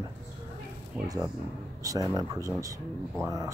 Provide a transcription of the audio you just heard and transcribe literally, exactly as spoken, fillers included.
What is that? Sandman Presents Blast.